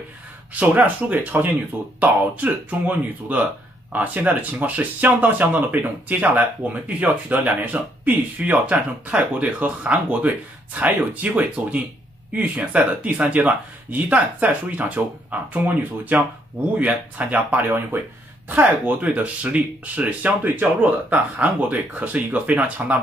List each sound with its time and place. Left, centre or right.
0.6 s speech: right